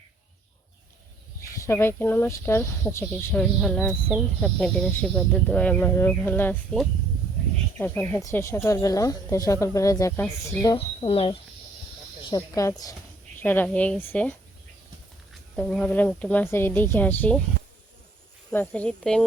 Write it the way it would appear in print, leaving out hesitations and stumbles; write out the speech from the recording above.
সবাইকে নমস্কার, আশা করি সবাই ভালো আছেন। আপনাদের আশীর্বাদ দোয়ায় আমারও ভালো আছি। এখন হচ্ছে সকালবেলা, তো সকালবেলা যা কাজ ছিল আমার সব কাজ সারা হয়ে গেছে। তো ভাবলাম একটু মাছেরই দেখে আসি। মাছেরই তো।